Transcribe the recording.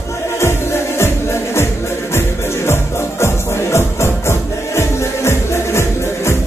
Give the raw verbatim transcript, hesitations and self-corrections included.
Lekker ding, lekker ding, lekker ding, lekker ding, met je ram, tam, tam, van je ram, tam, tam. Lekker ding, lekker ding, lekker ding, lekker ding.